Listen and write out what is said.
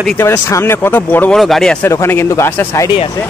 দেখতে পাচ্ছ সামনে কত বড় বড় গাড়ি আসছে, ওখানে কিন্তু গাছটা সাইডেই আছে।